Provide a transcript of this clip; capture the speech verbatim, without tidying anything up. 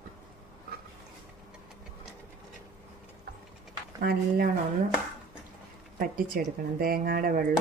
നല്ലോണം ഒന്ന് പറ്റിച്ചെടുക്കണം. തേങ്ങയുടെ വെള്ളം.